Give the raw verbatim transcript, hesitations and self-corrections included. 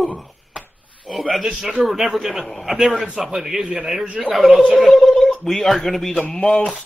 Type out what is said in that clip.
Oh man, this sugar, we're never gonna. I'm never gonna stop playing the games. We had energy drink, now we all sugar. We are gonna be the most.